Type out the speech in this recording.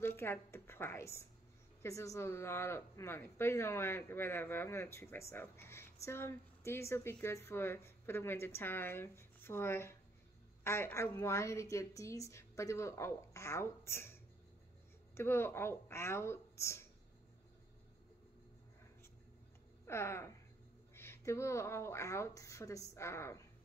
Look at the price, because it was a lot of money. But you know what? Whatever. I'm gonna treat myself. So these will be good for the winter time. I wanted to get these, but they were all out. They were all out. They were all out for this.